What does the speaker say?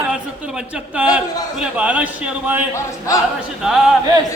60, 70, 75, पुरे 1200 रुपये, 1210.